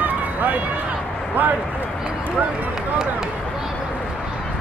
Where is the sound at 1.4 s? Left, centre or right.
Right.